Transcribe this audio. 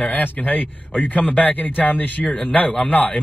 They're asking, hey, are you coming back anytime this year? No, I'm not.